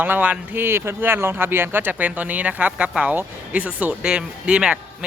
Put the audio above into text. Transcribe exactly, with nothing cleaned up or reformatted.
ของรางวัลที่เพื่อนๆลงทะเบียนก็จะเป็นตัวนี้นะครับ กระเป๋า Isuzu D-Max.